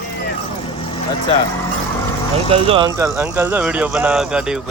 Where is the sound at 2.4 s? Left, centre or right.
Centre.